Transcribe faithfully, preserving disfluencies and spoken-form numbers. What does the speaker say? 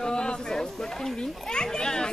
Wenn man sich ausgeht in Wien.